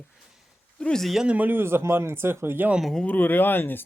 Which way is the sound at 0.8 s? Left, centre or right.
Centre.